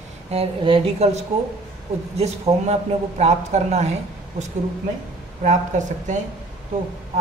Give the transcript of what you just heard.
Radicals को जिस form में अपने को प्राप्त करना है उसके रूप में प्राप्त कर सकते हैं। तो।